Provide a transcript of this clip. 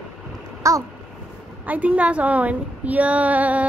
Oh, I think that's on. Yeah.